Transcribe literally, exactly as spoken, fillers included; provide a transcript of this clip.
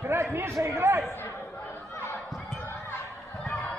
Играть, Миша, играть!